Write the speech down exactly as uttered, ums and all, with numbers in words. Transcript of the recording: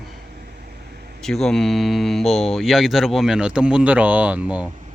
지금 뭐 이야기 들어보면 어떤 분들은 뭐.